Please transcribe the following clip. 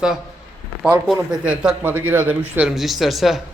Balkonun peteğini takmadık. İleride müşterimiz isterse.